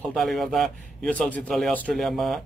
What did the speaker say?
सफलताले गर्दा यो चलचित्रले अस्ट्रेलियामा।